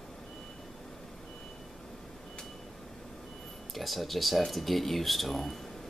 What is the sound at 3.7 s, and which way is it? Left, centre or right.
Speech, centre.